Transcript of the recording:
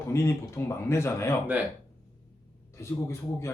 본인이 보통 막내잖아요. 네. 돼지고기, 소고기.